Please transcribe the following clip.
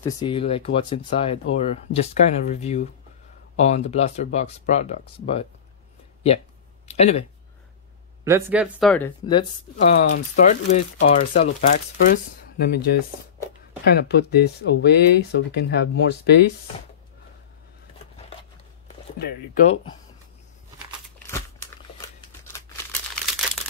To see like what's inside or just kind of review on the Blasterbox products. But yeah, anyway, let's get started. Let's start with our cello packs first. Let me just kind of put this away so we can have more space. There you go.